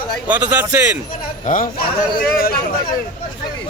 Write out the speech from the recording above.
কত চাচ্ছেন? হ্যাঁ।